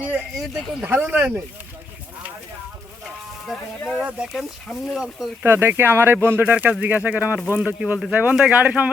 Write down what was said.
এতে কোনো ধারণাই নেই। দেখেন আপনারা দেখেন সামনের রাস্তা। তো দেখি আমার এই বন্ধুটার কাছে জিজ্ঞাসা করে আমার বন্ধু কি বলতে চাই। বন্ধু, এই গাড়ির।